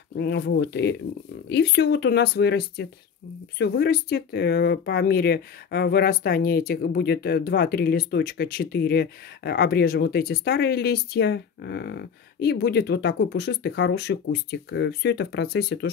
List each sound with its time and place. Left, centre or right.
0.2 s speech: left